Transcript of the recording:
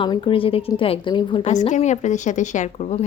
Comment করে যেতে কিন্তু একদমই ভুলবেন না। আজকে আমি আপনাদের সাথে শেয়ার করব।